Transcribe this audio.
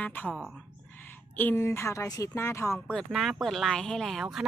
ทอง อินทรชิตหน้าทองเปิดหน้าเปิดลายให้แล้ว